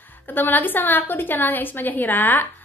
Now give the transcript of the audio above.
Ketemu lagi sama aku di channelnya Isma Jahira.